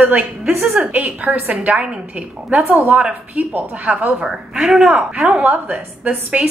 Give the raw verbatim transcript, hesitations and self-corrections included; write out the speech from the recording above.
But like, this is an eight person dining table. That's a lot of people to have over. I don't know. I don't love this. The space